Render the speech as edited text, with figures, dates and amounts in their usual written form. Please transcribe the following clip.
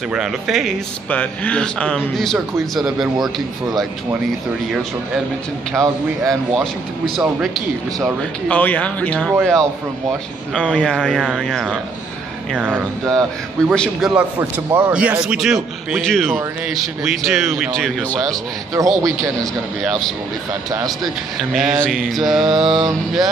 They were out of face, but yes, these are queens that have been working for like 20, 30 years from Edmonton, Calgary, and Washington. We saw Ricky. Oh, yeah, Ricky Royale from Washington. Oh, yeah. And we wish him good luck for tomorrow night. Yes, we do. We do. Coronation. We do. He was so cool. Their whole weekend is going to be absolutely fantastic. Amazing. And, yeah.